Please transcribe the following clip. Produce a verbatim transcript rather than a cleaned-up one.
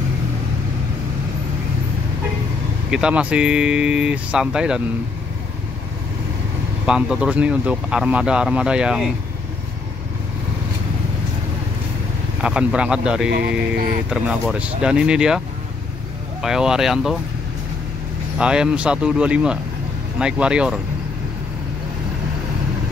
Kita masih santai dan pantau terus nih untuk armada-armada yang akan berangkat dari Terminal Poris. Dan ini dia Pak Eo Haryanto A M satu dua lima naik Warrior.